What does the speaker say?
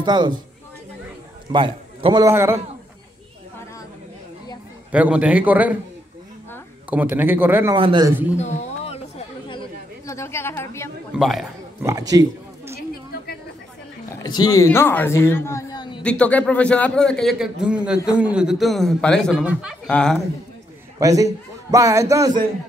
Costados. Vaya, ¿cómo lo vas a agarrar? Pero como tenés que correr, como tenés que correr, no vas a andar así. No, lo tengo que agarrar bien, pues. Vaya, va, chivo. Sí, no, sí. TikTok es profesional, pero de aquello que para eso nomás. Ajá. Pues sí. Vaya, entonces.